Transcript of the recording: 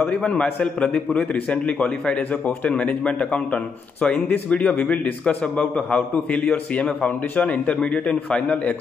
Everyone, myself Pradeep Purohit, recently qualified as a cost and management accountant. So in this video we will discuss about how to fill your CMA Foundation, Intermediate and Final.